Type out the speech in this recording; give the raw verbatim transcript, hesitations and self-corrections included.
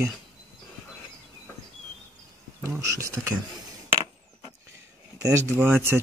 Ну, щось таке. Теж двадцять.